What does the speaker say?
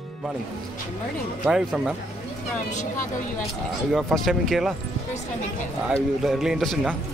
Morning. Good morning. Where are you from, ma'am? From Chicago, USA. Your first time in Kerala? First time in Kerala. Are you really interested now?